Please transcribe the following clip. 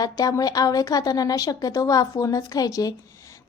त्यामुळे आवळे खाताना ना शक्यतो वाफवूनच खायचे.